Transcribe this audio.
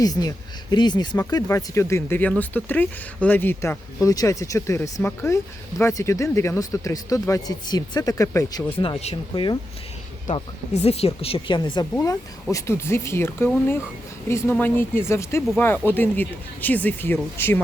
Різні смаки, 21,93, Лавіта, получається 4 смаки, 21,93, 127. Це таке печиво з начинкою. Так, і зефірки, щоб я не забула. Ось тут зефірки у них різноманітні. Завжди буває один від чи зефіру, чи